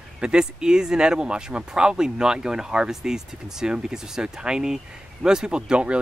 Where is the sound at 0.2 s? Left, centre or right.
Centre.